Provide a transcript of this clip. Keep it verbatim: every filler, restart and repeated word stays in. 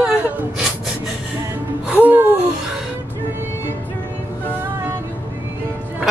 Whew.